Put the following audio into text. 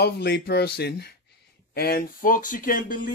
Lovely person. And folks, you can't believe.